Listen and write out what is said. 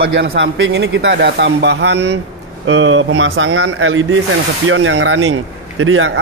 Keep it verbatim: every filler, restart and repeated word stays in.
Bagian samping ini kita ada tambahan eh, pemasangan L E D sen spion yang running. Jadi yang